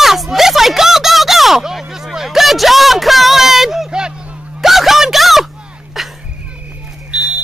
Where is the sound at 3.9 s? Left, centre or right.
Centre.